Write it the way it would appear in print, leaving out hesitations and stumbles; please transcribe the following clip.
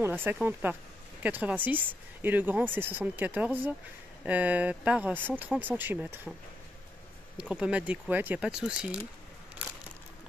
On a 50 par 86 et le grand c'est 74 par 130 cm. Donc on peut mettre des couettes, il n'y a pas de souci.